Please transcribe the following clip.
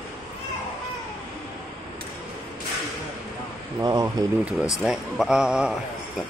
Now heading to the snack bar.